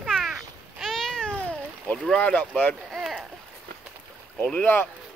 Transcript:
Hold the rod up, bud. Hold it up.